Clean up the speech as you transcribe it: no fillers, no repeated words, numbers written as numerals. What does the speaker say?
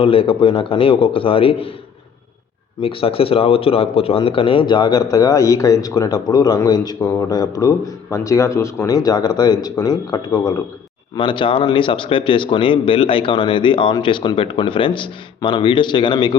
లేకపోయినా కానీ ఒక్కొక్కసారి మీకు సక్సెస్ రావచ్చు, రాకపోవచ్చు. అందుకనే జాగ్రత్తగా ఈక ఎంచుకునేటప్పుడు, రంగు ఎంచుకునేటప్పుడు మంచిగా చూసుకొని జాగ్రత్తగా ఎంచుకొని కట్టుకోగలరు. మన ఛానల్ని సబ్స్క్రైబ్ చేసుకొని బెల్ ఐకాన్ అనేది ఆన్ చేసుకొని పెట్టుకోండి ఫ్రెండ్స్. మనం వీడియోస్ చేయగానే మీకు.